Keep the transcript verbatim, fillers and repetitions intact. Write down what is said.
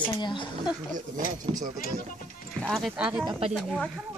Saya. You can get the mountains over there. Kaakit-akit ang paligid.